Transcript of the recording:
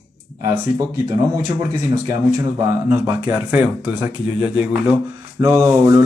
Así poquito, no mucho, porque si nos queda mucho nos va a quedar feo. Entonces aquí yo ya llego y lo doblo.